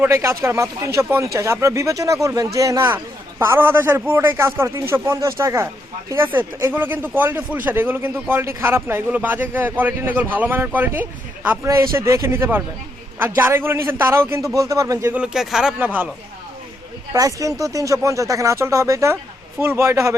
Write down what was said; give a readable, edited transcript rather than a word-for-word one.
পুরোটাই কাজ করা, মাত্র 350। আপনারা বিবেচনা করবেন যে না, 12 হাতের শাড়ি পুরোটাই কাজ করা 350 টাকা, ঠিক আছে। তো এগুলো কিন্তু কোয়ালিটি ফুল শাড়ি, এগুলো কিন্তু কোয়ালিটি খারাপ না, এগুলো বাজে কোয়ালিটি না, এগুলো ভালো মানের কোয়ালিটি। আপনারা এসে দেখে নিতে পারবেন। আর যারা এগুলো নিয়েছেন তারাও কিন্তু বলতে পারবেন যে এগুলো খারাপ না ভালো। প্রাইস কিন্তু 350। দেখেন আঁচলটা হবে এটা, ফুল বডিটা হবে।